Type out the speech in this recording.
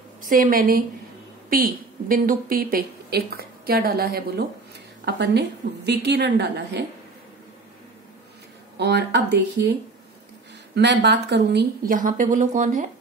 से मैंने P, बिंदु P पे एक क्या डाला है बोलो, अपन ने विकिरण डाला है। और अब देखिए मैं बात करूंगी यहां पे, बोलो कौन है?